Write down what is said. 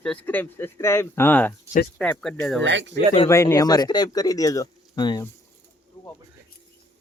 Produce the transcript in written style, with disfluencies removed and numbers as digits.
Subscribe, subscribe. હા, subscribe કરી દેજો ભાઈ. વિપુલભાઈ ની અમારે. સબસ્ક્રાઇબ કરી દેજો. હા, એમ.